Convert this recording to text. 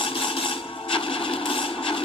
(no speech)